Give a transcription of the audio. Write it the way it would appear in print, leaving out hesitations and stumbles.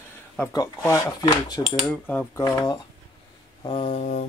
I've got quite a few to do. I've got